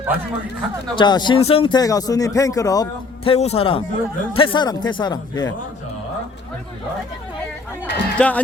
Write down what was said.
마지막에 다 끝나고 자, 신성태 가수님 팬클럽 태우사랑, 태사랑, 태사랑. 예. 자,